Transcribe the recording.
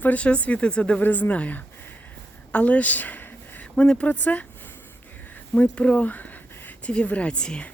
Першого світу це добре знаю. Але ж ми не про це, ми про ті вібрації.